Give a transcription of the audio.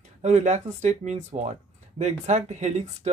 Now relaxed state means what? The exact helix